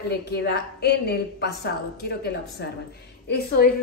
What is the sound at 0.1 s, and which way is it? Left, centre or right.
A woman's voice, left.